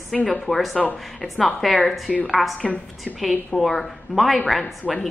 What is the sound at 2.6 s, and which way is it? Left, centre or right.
Speech, left.